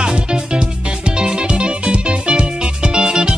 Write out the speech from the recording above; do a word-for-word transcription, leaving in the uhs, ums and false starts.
(no speech)